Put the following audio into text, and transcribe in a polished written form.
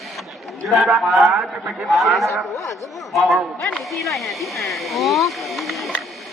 อยู่ด้านขวาจะเป็นขวานะครับเบา บ้านอยู่ที่155 อ๋อ